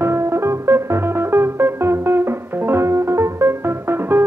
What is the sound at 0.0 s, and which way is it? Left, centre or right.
Music, right.